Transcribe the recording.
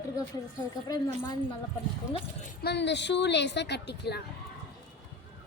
Friends. அதுக்கப்புறம் இந்த மாதிரி நல்லா பண்ணிக்கோங்க. நம்ம இந்த ஷூ லேஸாக கட்டிக்கலாம்.